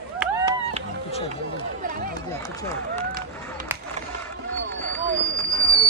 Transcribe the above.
Good check, good check.